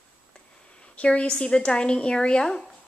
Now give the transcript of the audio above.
Here you see the dining area.